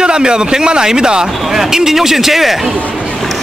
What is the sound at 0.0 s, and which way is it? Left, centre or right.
Speech, right.